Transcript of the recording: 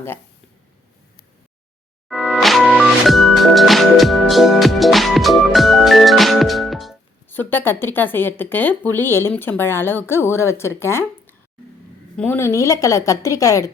சுட்ட கத்திரிக்காய் செய்யறதுக்கு புளி எலுமிச்சம்பழம் அளவுக்கு ஊற வச்சுருக்கேன். 3 நீலக்கலர் கத்திரிக்காய் எடுத்து.